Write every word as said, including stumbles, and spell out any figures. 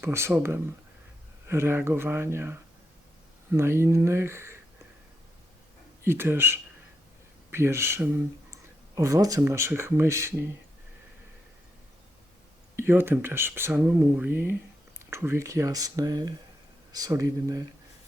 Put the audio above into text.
Sposobem reagowania na innych i też pierwszym owocem naszych myśli. I o tym też psalm mówi. Człowiek jasny, solidny.